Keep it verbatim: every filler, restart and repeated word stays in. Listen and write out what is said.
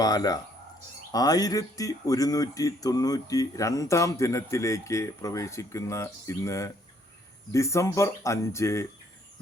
മാല ആയിരത്തി ഒരുന്നൂറ്റി തൊണ്ണൂറ്റി രണ്ടാം ദിനത്തിലേക്ക് പ്രവേശിക്കുന്ന ഇന്ന് ഡിസംബർ അഞ്ച്.